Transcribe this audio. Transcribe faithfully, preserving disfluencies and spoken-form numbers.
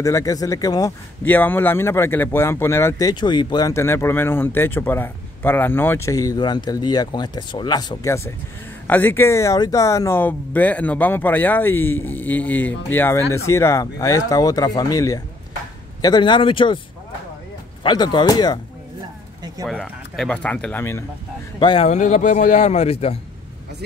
De la que se le quemó, llevamos lámina para que le puedan poner al techo y puedan tener por lo menos un techo para, para las noches y durante el día con este solazo que hace. Así que ahorita nos, ve, nos vamos para allá y, y, y, y a bendecir a, a esta otra familia. ¿Ya terminaron, bichos? Falta todavía. Es, que es bastante, es bastante lámina. Bastante. Vaya, ¿dónde la podemos dejar, madrita?